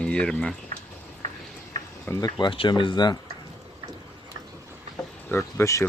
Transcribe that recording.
20. Fındık bahçemizde 4-5 yıl.